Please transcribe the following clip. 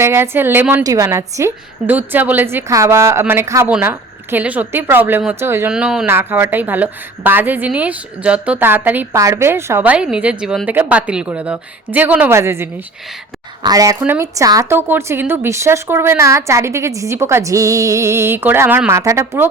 হয়ে গেছে, lemon tea বানাচ্ছি। দুধ চা বলেছি খাওয়া মানে খাবো না, খেলে সত্যিই প্রবলেম হচ্ছে, ওই জন্য না খাওয়াটাই ভালো। বাজে জিনিস যত তাড়াতাড়ি পারবে সবাই নিজের জীবন থেকে বাতিল করে দাও, যে কোনো বাজে জিনিস। আর এখন আমি চা তো করছি, কিন্তু বিশ্বাস করবে না, চারিদিকে ঝিঝি পোকা ঝি করে আমার মাথাটা পুরো।